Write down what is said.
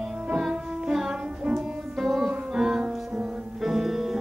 Там удова.